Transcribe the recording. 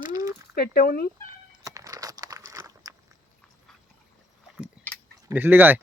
पेटवणी. दिसली काय?